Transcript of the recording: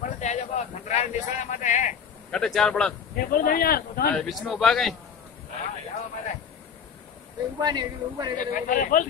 बळद है जको खंडरार निशाना माथे है। कटे चार बळद? ये बळद है यार। हाँ, बीच में उबा कई? उबा नहीं, उबा नहीं। अरे बळद।